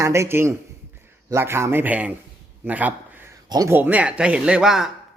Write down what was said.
านได้จริง ราคาไม่แพงนะครับ ของผมเนี่ยจะเห็นเลยว่า